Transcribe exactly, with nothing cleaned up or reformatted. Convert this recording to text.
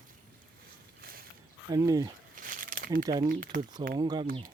อันนี้เป็นจันทร์ชุดสองครับนี่